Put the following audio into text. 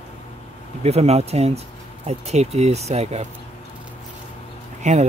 The beautiful mountains. I taped this like a handle.